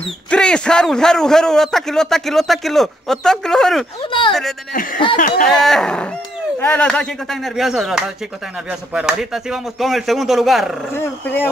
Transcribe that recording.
3, Harold, Harold, Harold, atáquelo, atáquelo, atáquelo, atáquelo, Harold. Los dos chicos están nerviosos, los dos chicos están nerviosos, pero ahorita sí vamos con el segundo lugar.